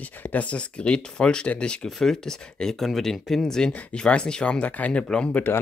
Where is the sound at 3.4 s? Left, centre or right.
Centre.